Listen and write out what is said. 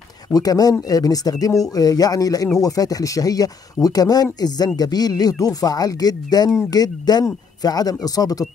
وكمان بنستخدمه يعني لأن هو فاتح للشهيه. وكمان الزنجبيل له دور فعال جدا جدا في عدم اصابه.